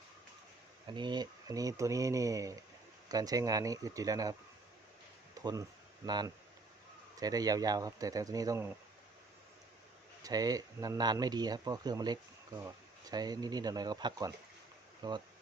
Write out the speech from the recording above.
อันนี้ตัวนี้นี่การใช้งานนี่อึดอยู่แล้วนะครับ ทนนาน ใช้ได้ยาวๆครับ แต่ตัวนี้ต้อง ใช้นานๆไม่ดีครับเพราะเครื่องมันเล็กก็ใช้นิดๆหน่อยๆก็พักก่อน แล้วก็